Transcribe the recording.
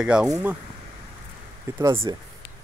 Pegar uma e trazer.